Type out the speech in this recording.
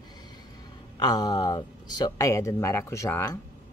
So I added maracuja.